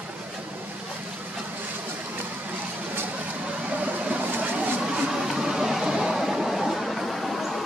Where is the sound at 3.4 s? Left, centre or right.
Right.